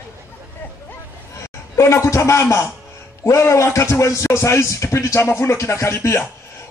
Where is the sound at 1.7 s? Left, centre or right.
Left.